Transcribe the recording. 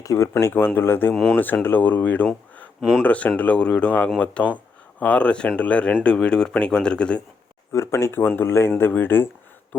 விற்பனைக்கு வந்துள்ளது 3 சென்டில் ஒரு வீடும் 3.5 சென்டில் ஒரு வீடும், ஆக மொத்தம் 6.5 சென்டில் 2 வீடு விற்பனைக்கு வந்திருக்குது. விற்பனைக்கு வந்துள்ள இந்த வீடு.